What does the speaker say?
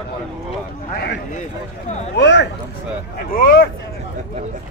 Oi! Oi!